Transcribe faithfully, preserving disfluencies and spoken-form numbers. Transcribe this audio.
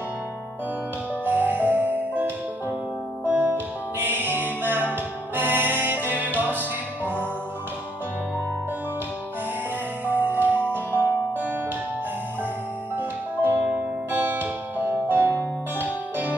네 맘에 들고 싶어.